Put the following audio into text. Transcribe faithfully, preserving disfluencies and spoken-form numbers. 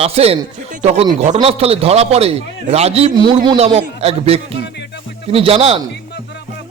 আসেন, তখন ঘটনাস্থলে ধরা পড়ে রাজীব মুর্মু নামক এক ব্যক্তি। তিনি জানান।